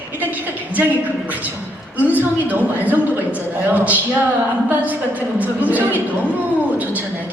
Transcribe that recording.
일단 키가 굉장히 크고 그렇죠. 음성이 너무 완성도가 있잖아요. 지하 안반수 같은 음성이죠. 음성이 너무 좋잖아요.